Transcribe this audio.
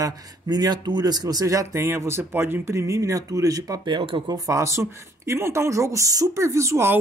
Miniaturas que você já tenha, você pode imprimir miniaturas de papel, que é o que eu faço, e montar um jogo super visual.